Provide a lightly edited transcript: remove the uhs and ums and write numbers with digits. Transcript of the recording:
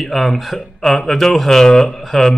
Although her